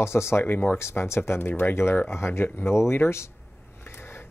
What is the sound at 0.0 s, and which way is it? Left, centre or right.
Speech, left.